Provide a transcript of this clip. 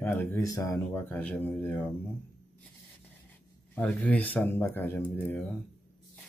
Malgre sa, nou pa ka j'aime videyo a non. Malgre sa, nou pa ka j'aime videyo a.